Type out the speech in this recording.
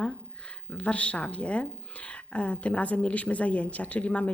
W Warszawie. Tym razem mieliśmy zajęcia, czyli mamy